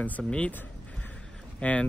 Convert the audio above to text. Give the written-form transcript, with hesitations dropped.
And some meat. And